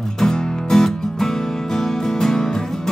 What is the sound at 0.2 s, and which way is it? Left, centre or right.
Music, centre.